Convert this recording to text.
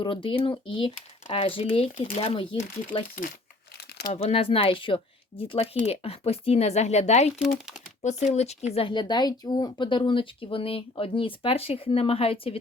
Родину і желейки для моїх дітлахів. Вона знає, що дітлахи постійно заглядають у посилочки, заглядають у подаруночки. Вони одні з перших намагаються.